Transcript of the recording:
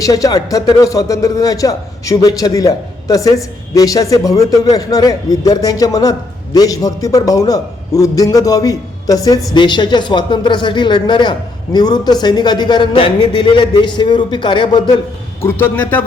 देशाच्या 78व्या स्वातंत्र्य दिनाच्या शुभेच्छा दिल्या. तसेच देशाचे भवितव्य असणाऱ्या विद्यार्थ्यांच्या मनात देशभक्तीपर भावना वृद्धिंगत व्हावी, तसेच देशाच्या स्वातंत्र्यासाठी लढणाऱ्या निवृत्त सैनिक अधिकाऱ्यांना त्यांनी दिलेल्या देशसेवेरूपी कार्याबद्दल कृतज्ञता.